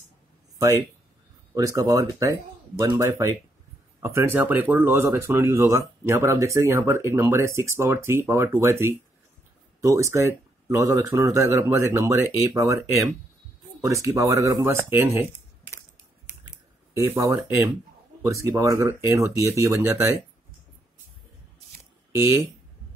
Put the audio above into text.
5 और इसका पावर कितना है 1/5। अब फ्रेंड्स यहाँ पर एक और laws of exponent use होगा। यहाँ पर आप देख सकते हैं यहाँ पर एक नंबर है 6 power 3 power 2/3, तो इसका एक laws of exponent होता है। अगर अपने पास एक नंबर है ए पावर m और इसकी पावर अगर अपने पास n है, ए पावर m और इसकी पावर अगर n होती है तो ये बन जाता है ए।